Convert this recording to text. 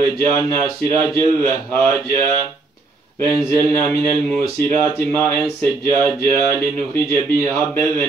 Ve cealna sirace ve haca. Ve enzelna minel musirati ma'en seccaca linuhrice bihi habben ve.